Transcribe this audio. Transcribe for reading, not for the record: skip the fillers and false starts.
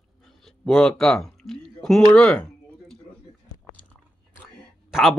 뭐랄까, 국물을 다.